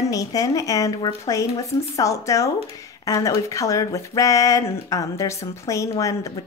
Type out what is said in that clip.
Nathan, and we're playing with some salt dough that we've colored with red, and there's some plain one.